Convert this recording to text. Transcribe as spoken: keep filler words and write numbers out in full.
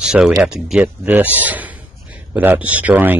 So we have to get this without destroying.